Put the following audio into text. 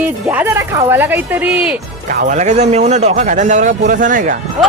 घ्या जरा खावाला काहीतरी. गावाला काय मेवून डोका खाता त्यावर का पुरसा नाही का?